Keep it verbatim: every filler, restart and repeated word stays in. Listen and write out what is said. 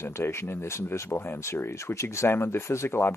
Presentation in this Invisible Hand series, which examined the physical object.